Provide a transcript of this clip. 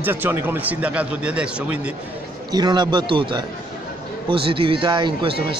Organizzazioni come il sindacato di adesso. Quindi, in una battuta, positività in questo messaggio.